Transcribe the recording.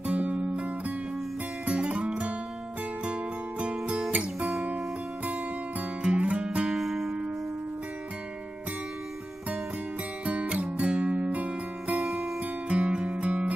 (no speech)